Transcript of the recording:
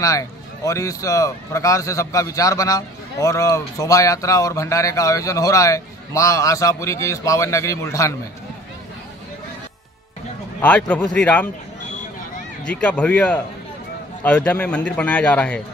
है और इस प्रकार से सबका विचार बना और शोभा यात्रा और भंडारे का आयोजन हो रहा है माँ आशापुरी के इस पावन नगरी मुल्तान में। आज प्रभु श्री राम जी का भव्य अयोध्या में मंदिर बनाया जा रहा है।